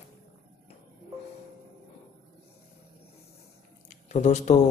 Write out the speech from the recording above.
तो दोस्तों,